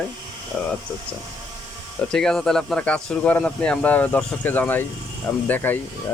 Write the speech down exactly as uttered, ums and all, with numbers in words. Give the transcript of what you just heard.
ও, আচ্ছা আচ্ছা, তো ঠিক আছে, তাহলে আপনারা কাজ শুরু করেন আপনি, আমরা দর্শককে জানাই, আমি দেখাই।